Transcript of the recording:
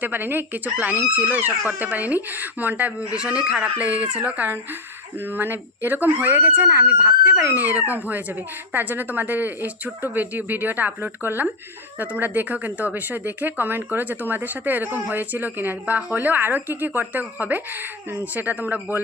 পারিনি, কিছু প্ল্যানিং ছিল, এসব করতে পারিনি। মনটা ভীষণই খারাপ লেগে গেছিলো, কারণ মানে এরকম হয়ে গেছে না, আমি ভাবতে পারিনি এরকম হয়ে যাবে। তার জন্য তোমাদের এই ছোট্ট ভিডিওটা আপলোড করলাম। তো তোমরা দেখো কিন্তু, অবশ্যই দেখে কমেন্ট করো যে তোমাদের সাথে এরকম হয়েছিল কিনা, বা হলেও আরও কী কী করতে হবে সেটা তোমরা বল।